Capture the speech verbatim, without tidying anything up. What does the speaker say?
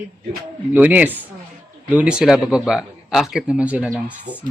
Lunes. Lunes sila bababa. Akit naman sila ng.